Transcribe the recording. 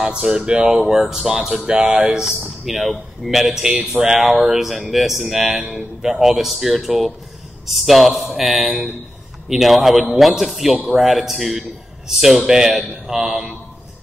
Sponsored, did all the work, sponsored guys, you know, meditated for hours and this and that and all this spiritual stuff. And, you know, I would want to feel gratitude so bad.